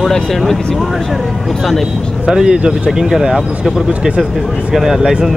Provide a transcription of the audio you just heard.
Road accident में किसी को कुछ नुकसान नहीं पहुँचा। सर ये जो अभी चेकिंग कर रहे हैं आप, उसके ऊपर कुछ केसेस किसी का लाइसेंस?